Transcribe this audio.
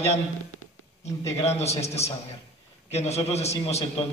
Vayan integrándose a este saber, que nosotros decimos el.